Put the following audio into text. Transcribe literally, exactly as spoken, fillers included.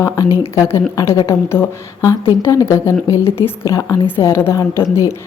అని గగన్ అడగటంతో, ఆ తింటాను గగన్, వెళ్ళి తీసుకురా అని శారద అంటుంది.